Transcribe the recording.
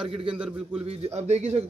Market के अंदर बिल्कुल भी आप देख ही सकते।